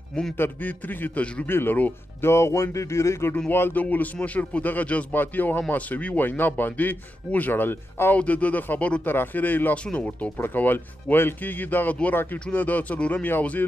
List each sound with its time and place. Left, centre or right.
0.4 s a man's voice: left
1.5 s a man's voice: left
2.2 s speech: left
3.8 s a man's voice: left
8.2 s a man's voice: left